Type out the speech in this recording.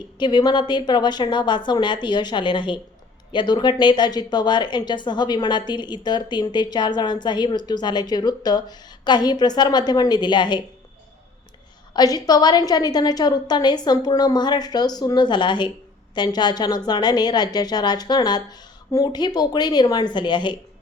की विमानातील प्रवाशांना वाचवण्यात यश आले नाही. या दुर्घटनेत अजित पवार यांच्यासह विमानातील इतर 3 ते 4 जणांचाही मृत्यू झाल्याचे वृत्त काही प्रसारमाध्यमांनी दिले आहे. अजित पवार यांच्या निधनाच्या वृत्ताने संपूर्ण महाराष्ट्र सुन्न झाला आहे. त्यांच्या अचानक जाण्याने राज्याच्या राजकारणात मोठी पोकळी निर्माण झाली आहे.